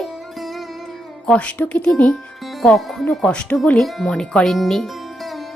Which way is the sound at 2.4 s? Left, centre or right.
Centre.